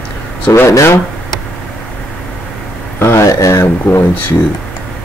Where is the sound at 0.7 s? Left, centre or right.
Left.